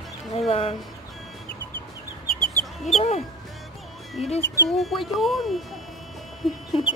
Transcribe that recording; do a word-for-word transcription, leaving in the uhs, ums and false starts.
Ahí va. Mira, eres tú, güeyón.